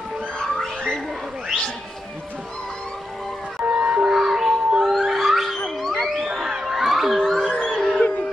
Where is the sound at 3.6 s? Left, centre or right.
Right.